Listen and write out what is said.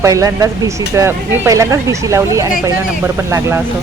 मी पहिल्यांदाच भिशी लावली आणि पहिला नंबर पण लागला असं.